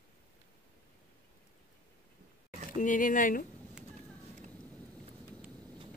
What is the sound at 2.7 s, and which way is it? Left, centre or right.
Speech, left.